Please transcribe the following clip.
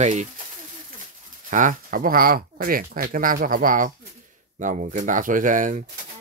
可以啊，好不好？快点，快点跟大家说好不好？那我们跟大家说一声。